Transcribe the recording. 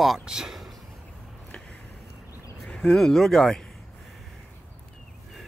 Fox. Yeah, little guy.